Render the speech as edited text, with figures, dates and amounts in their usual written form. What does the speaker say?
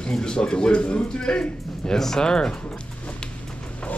Move this out the way, man. Today? Yes, sir.